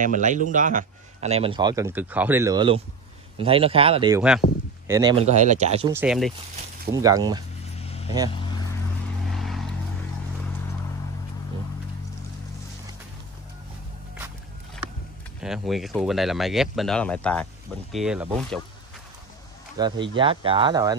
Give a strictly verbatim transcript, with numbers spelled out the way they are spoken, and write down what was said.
Em mình lấy luống đó ha, anh em mình khỏi cần cực khổ để lựa luôn. Mình thấy nó khá là đều ha. Thì anh em mình có thể là chạy xuống xem đi, cũng gần mà ha. Ha, nguyên cái khu bên đây là mai ghép, bên đó là mai tàn, bên kia là bốn chục. Rồi thì giá cả rồi anh.